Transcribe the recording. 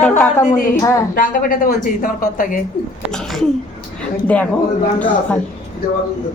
কাকা মন্দির, হ্যাঁ। ডাঙ্কা পেটাতে বলছি তোমার কর্তাকে। দেখো।